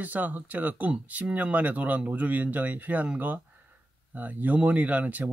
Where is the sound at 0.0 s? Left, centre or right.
Right.